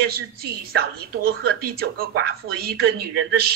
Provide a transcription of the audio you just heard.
视剧《小姨多鹤》第九个寡妇，一个女人的。